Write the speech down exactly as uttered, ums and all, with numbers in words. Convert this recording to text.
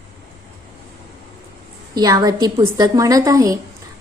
यावरती पुस्तक म्हणत आहे.